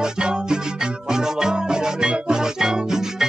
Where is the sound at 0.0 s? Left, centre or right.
Right.